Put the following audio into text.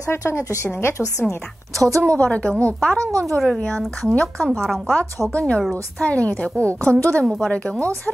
설정해주시는 게 좋습니다. 젖은 모발의 경우 빠른 건조를 위한 강력한 바람과 적은 열로 스타일링이 되고, 건조된 모발의 경우